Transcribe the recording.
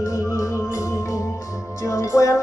Trường quen.